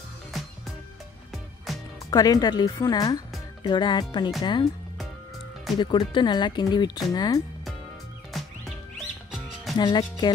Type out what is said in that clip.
Coriander லீஃபும் நான் இதோட add பண்ணிட்டேன். இது கொடுத்து நல்லா கிண்டி விட்டுருங்க. நல்லா.